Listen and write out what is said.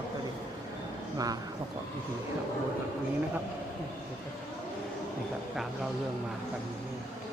ก็ได้ มาประกอบพิธีอุโบสถตรงนี้นะครับ นี่ครับตามเล่าเรื่องมากันนี้